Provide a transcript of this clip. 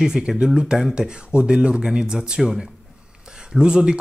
Specifiche dell'utente o dell'organizzazione. L'uso di